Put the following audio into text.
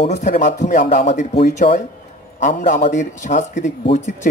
অনুষ্ঠানের মাধ্যমে আমরা আমাদের পরিচয়, আমরা আমাদের সাংস্কৃতিক বৈচিত্র্যের।